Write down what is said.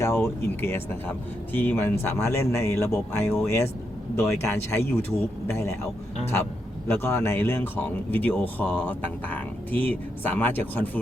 จ้า Ingress นะครับ ที่มันสามารถเล่นในระบบ iOS โดยการใช้ YouTube ได้แล้วครับ แล้วก็ในเรื่องของวิดีโอคอลต่างๆ ที่สามารถจะ